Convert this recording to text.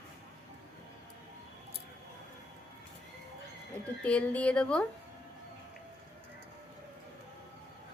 একটু তেল দিয়ে দেবো।